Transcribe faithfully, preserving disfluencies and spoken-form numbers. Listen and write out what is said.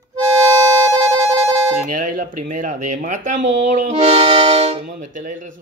Trinear ahí la primera de Matamoros. Podemos meterle ahí el re.